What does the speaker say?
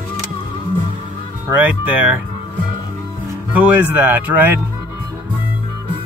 Right there. Who is that, right?